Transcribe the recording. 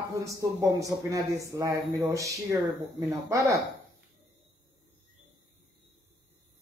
Happens to bounce up inna this live, mi don't share it, but mi nuh bother.